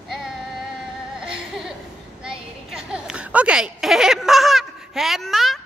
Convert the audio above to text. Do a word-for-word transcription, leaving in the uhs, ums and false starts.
Eh, la Erika. Ok, Emma, Emma.